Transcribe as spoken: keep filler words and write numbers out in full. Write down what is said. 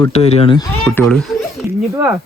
വിട്ട് വരികയാണ് കുട്ടികൾ.